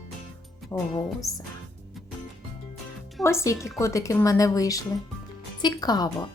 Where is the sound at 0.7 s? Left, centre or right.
Centre.